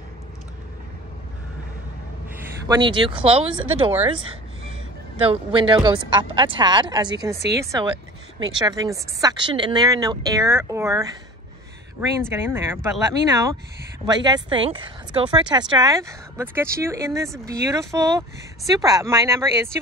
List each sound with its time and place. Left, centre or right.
2.6 s speech: centre
5.2 s speech: centre
12.2 s speech: centre